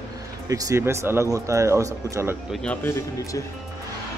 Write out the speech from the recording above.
एक CMS अलग होता है और सब कुछ अलग। तो यहाँ पे देखिए नीचे।